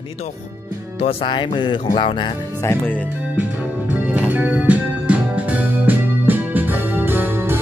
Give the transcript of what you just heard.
นี่ตัวซ้ายมือของเรานะซ้ายมือ นี่นะครับ